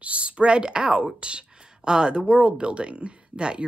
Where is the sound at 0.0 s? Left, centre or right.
Right.